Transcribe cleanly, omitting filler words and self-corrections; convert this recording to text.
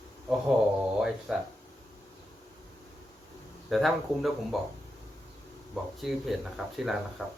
โอ้โห ไอ้สัตว์ แต่ถ้ามันคุ้มเดี๋ยวผมบอกชื่อเพจนะครับ ชื่อร้านนะครับ